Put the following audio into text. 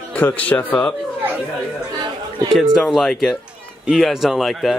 Cook chef up. The kids don't like it. You guys don't like that.